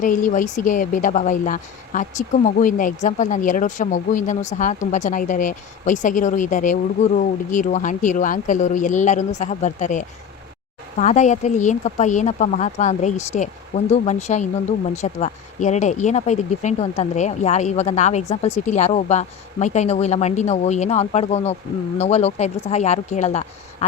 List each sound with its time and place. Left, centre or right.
0.0 s a woman's voice: left